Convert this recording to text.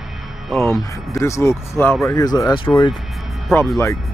This little cloud right here is an asteroid, probably like